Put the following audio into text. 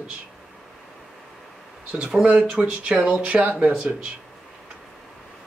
Sends a formatted Twitch channel chat message.